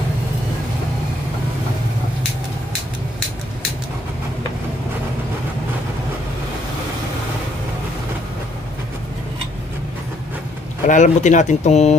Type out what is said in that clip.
Palalambutin natin tong